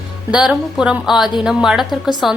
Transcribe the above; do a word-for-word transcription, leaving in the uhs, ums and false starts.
தருமபுரம் ஆதீனம் மடத்திற்கு சொந்த.